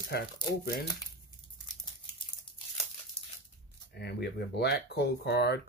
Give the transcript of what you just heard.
Pack open. And we have a black code card.